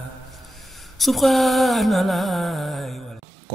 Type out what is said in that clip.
Subhanallah.